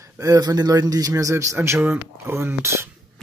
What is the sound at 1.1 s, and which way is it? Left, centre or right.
Speech, right.